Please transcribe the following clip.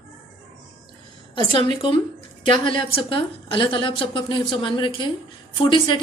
अस्सलाम वालेकुम, क्या हाल है आप सबका? अल्लाह ताला आप सबको अपने हिफ्ज़ अमान में रखे। Food is ready.